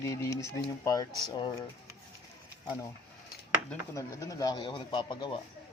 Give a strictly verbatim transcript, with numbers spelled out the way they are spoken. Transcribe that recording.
Lilinis din yung parts or ano, doon ko na doon na lagi ako nagpapagawa.